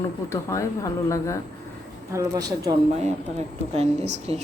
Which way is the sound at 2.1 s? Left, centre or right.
Centre.